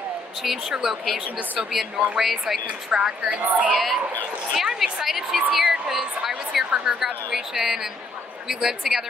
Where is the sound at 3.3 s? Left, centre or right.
Right.